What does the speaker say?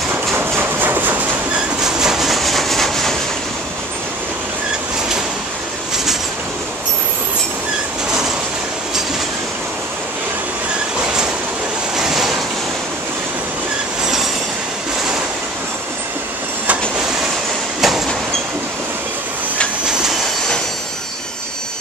(no speech)